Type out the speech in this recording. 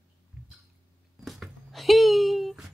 Hee.